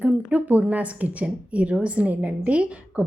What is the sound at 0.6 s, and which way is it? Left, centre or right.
A woman's voice, right.